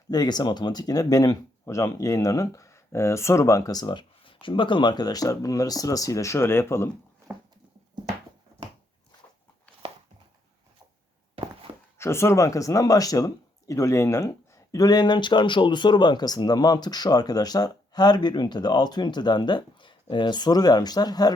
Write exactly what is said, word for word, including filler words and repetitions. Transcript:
L G S Matematik yine benim hocam yayınlarının e, soru Bankası var. Şimdi bakalım arkadaşlar, bunları sırasıyla şöyle yapalım. Şöyle soru bankasından başlayalım. İdol Yayınları'nın. İdol Yayınları'nın çıkarmış olduğu soru bankasında mantık şu arkadaşlar. Her bir ünitede altı üniteden de e, soru vermişler. Her